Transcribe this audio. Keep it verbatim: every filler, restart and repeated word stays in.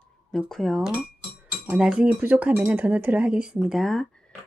넣고요. 어, 나중에 부족하면 더 넣도록 하겠습니다.